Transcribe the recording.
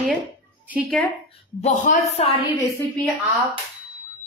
ठीक है, बहुत सारी रेसिपी आप।